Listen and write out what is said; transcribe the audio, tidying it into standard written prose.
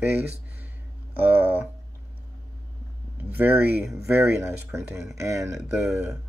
Base. Very, very nice printing, and the